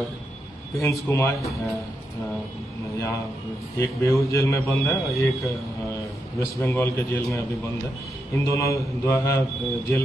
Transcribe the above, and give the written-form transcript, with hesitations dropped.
Prince Kumar यहाँ एक Beur jail में बंद है और एक वेस्ट बंगाल के जेल में अभी बंद है। इन दोनों द्वारा जेल।